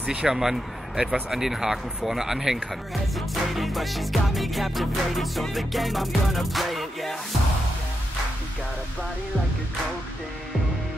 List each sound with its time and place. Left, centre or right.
0.0 s speech: right
0.3 s speech: centre
3.2 s music: centre